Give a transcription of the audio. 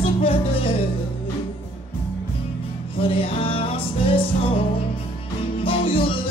Honey, I stay strong. Oh, you.